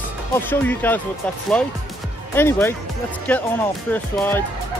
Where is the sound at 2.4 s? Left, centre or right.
Centre.